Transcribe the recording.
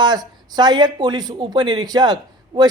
सहाय्यक पोलीस उपनिरीक्षक व.